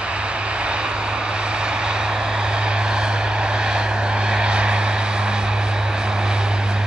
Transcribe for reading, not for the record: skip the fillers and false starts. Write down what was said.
(no speech)